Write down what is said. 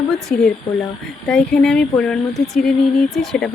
চিড়ের পোলাও। তাই এখানে আমি পরিমাণ মতো চিড়ে নিয়ে নিয়েছি, সেটা।